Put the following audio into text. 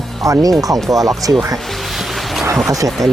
awning ของตัว Rock Shield ฮะ เราก็เสียบได้